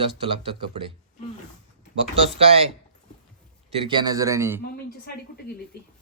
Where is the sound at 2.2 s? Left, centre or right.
Right.